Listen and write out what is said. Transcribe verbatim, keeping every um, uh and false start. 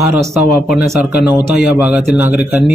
हा रस्ता वापरण्यासारखा नव्हता. या भागातील नागरिकांनी.